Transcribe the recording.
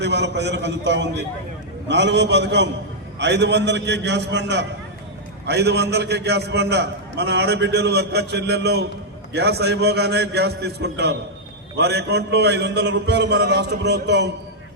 ఇవాళ ప్రజలకు అందుతా ఉంది. నాలుగో పథకం 500కే గ్యాస్ బండ. 500కే గ్యాస్ బండ. మన ఆడబిడ్డలు, అక్క చెల్లెళ్ళు గ్యాస్ అయిపోగానే గ్యాస్ తీసుకుంటారు. వారి అకౌంట్లో 500 రూపాయలు మన రాష్ట్ర ప్రభుత్వం.